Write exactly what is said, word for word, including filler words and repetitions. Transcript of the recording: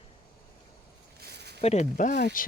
Передбачили.